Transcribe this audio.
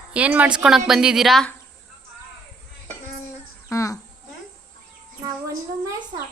ಏನು ಮಾಡಿಸ್ಕೊಳಕ್ ಬಂದಿದ್ದೀರಾ? ಹಾಂ. ನಾವೊಂದು.